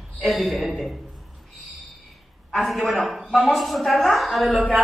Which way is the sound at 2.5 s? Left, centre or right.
Centre.